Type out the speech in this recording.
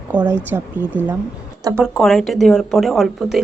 কড়াই চাপিয়ে দিলাম। তারপর কড়াইটা দেওয়ার পরে অল্প তেল।